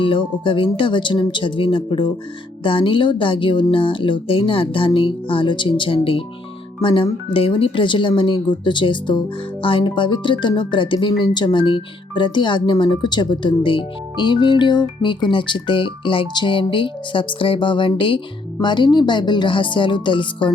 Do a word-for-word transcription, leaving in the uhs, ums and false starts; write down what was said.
ఒక వింత వచనం చదివినప్పుడు దానిలో దాగి ఉన్న లోతైన అర్థాన్ని ఆలోచించండి. మనం దేవుని ప్రజలమని గుర్తు చేస్తూ ఆయన పవిత్రతను ప్రతిబింబించమని ప్రతి ఆజ్ఞ మనకు చెబుతుంది. ఈ వీడియో మీకు నచ్చితే లైక్ చేయండి, సబ్స్క్రైబ్ అవ్వండి, మరిన్ని బైబిల్ రహస్యాలు తెలుసుకోండి.